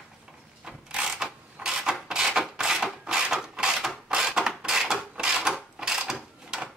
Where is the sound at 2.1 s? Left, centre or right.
Centre.